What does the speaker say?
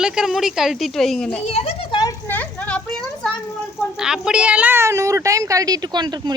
இருக்கிற முடி கழட்டிட்டு வைங்கன்னு. நீ எதுக்கு கழட்டின? நான் அப்படியே தானே சாமி முன்னாடி கொண்டு. அப்படியெல்லாம் 100 டைம் கழட்டிட்டு கொண்டிருக்க முடியும்.